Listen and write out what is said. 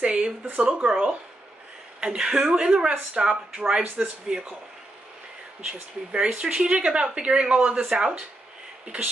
Save this little girl, and who in the rest stop drives this vehicle? And she has to be very strategic about figuring all of this out because